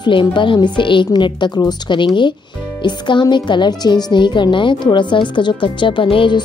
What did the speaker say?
Flame पर हम इसे 1 मिनट तक रोस्ट करेंगे। इसका हमें कलर चेंज नहीं करना है, थोड़ा सा इसका जो कच्चापन है, जो।